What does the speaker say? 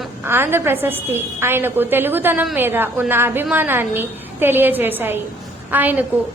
ఆంధ్ర ప్రశస్తి ఆయనకు తెలుగుతనం మీద ఉన్న అభిమానాన్ని తెలియజేశాయి. ఆయనకు.